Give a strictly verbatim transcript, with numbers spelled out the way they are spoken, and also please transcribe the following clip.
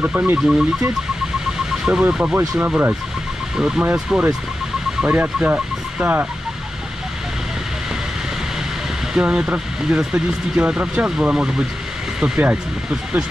Надо помедленнее лететь, чтобы побольше набрать. И вот моя скорость порядка ста километров, где-то сто десять километров в час была, может быть, сто пять. Точно.